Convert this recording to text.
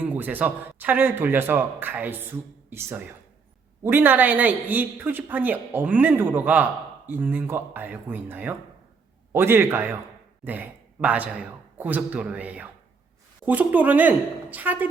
곳에서 차를 돌려서 갈 수 있어요. 우리나라에는 이 표지판이 없는 도로가 있는 거 알고 있나요? 어디일까요? 네, 맞아요. 고속도로예요. 고속도로는 차들이